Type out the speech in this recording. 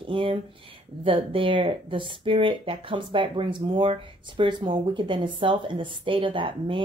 In. The spirit that comes back brings more spirits more wicked than itself, and the state of that man.